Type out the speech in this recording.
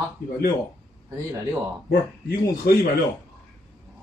160。他那160啊？不是，一共合160。